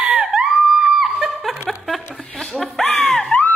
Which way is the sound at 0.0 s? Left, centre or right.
Centre.